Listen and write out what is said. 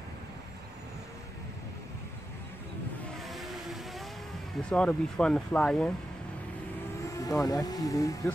This ought to be fun to fly in. You're doing FPV, just